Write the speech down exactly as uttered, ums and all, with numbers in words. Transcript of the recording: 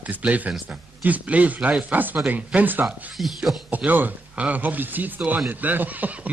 Displayfenster. Display, Fly, was für Ding? Fenster. Jo. Jo, hoffentlich zieht's du auch nicht, ne?